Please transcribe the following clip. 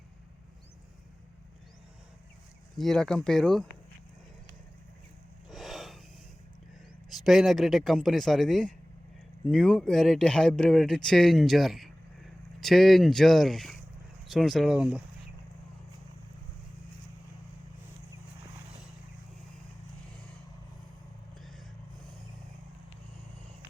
ఈ రకం పేరు Spain agritech company sir. ఇది new variety hybrid variety changer. చూడండి సార్ ఎలా ఉందో.